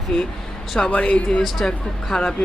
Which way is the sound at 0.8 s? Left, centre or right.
Left.